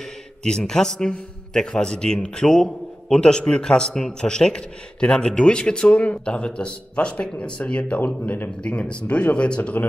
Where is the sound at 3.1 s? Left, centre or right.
Left.